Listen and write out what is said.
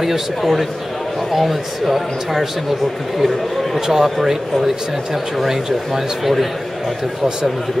Audio supported, all in its entire single board computer, which will operate over the extended temperature range of minus 40 to plus 70 degrees.